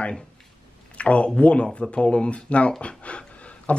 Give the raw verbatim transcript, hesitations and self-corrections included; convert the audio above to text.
Or one of the problems. Now, I've